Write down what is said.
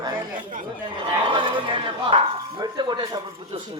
మెట్టు కొట్టేటప్పుడు బుద్ధి వస్తుంది.